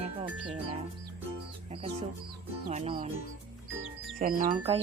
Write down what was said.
ก็โอเคแล้ว แล้วก็ซุกหัวนอน ส่วนน้องก็